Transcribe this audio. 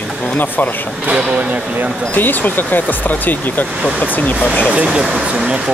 На фарше. Требования клиента. Есть хоть какая-то стратегия, как по цене пообщаться? Стратегия по цене.